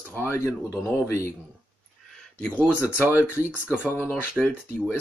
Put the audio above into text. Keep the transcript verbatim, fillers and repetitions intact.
Australien oder Norwegen. Die große Zahl Kriegsgefangener stellt die U